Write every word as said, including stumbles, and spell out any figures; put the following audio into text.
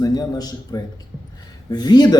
Знання наших предків. Віда.